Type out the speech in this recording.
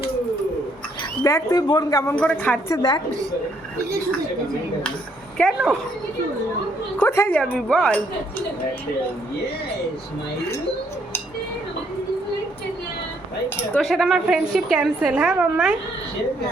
দেখ তুই বোন কেমন করে খাচ্ছে দেখ। কেন, কোথায় যাবি বল? তোর সাথে আমার ফ্রেন্ডশিপ ক্যান্সেল। হ্যাঁ মাম্মাই।